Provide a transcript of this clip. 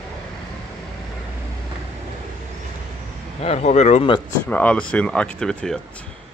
Här har vi rummet med all sin aktivitet.